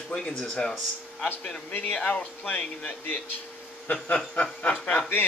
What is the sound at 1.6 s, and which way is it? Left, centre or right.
Speech, left.